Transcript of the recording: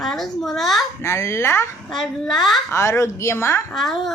நல்லா நல்லா ஆரோக்கியமாக.